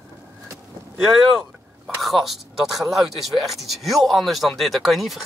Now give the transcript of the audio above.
Yo, yo. Maar gast, dat geluid is weer echt iets heel anders dan dit. Dat kan je niet vergelijken.